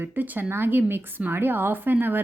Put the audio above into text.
ಬಿಟ್ಟು ಚೆನ್ನಾಗಿ ಮಿಕ್ಸ್ ಮಾಡಿ half an hour.